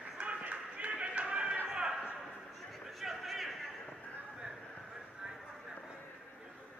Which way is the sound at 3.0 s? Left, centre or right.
Centre.